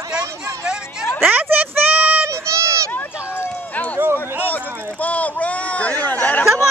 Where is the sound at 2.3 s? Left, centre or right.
Right.